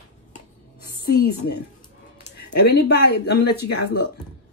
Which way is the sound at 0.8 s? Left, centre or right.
Left.